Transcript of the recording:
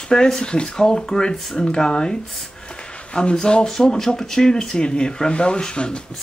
Basically, it's called Grids and Guides, and there's all so much opportunity in here for embellishments.